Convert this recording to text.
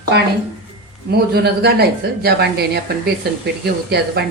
पाणी मोजूनच घालायचं. ज्या भांड्याने आपण बेसन पीठ घेऊ त्याच भांड्याने.